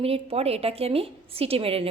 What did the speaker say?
Minute পর এটাকে আমি সিটি মেরে নেব।